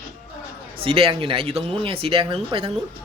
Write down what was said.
สีแดงอยู่ไหน อยู่ตรงนู้นไง สีแดงทางนู้นไปทางนู้น